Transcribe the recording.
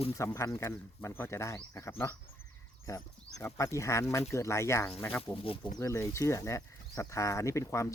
บุญสัมพันธ์กันมันก็จะได้นะครับเนาะ ครับครับปาฏิหาริย์มันเกิดหลายอย่างนะครับ ผมก็เลยเชื่อและศรัทธาอันนี้เป็นความ